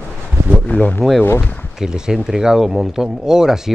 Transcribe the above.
Los nuevos, que les he entregado un montón, horas y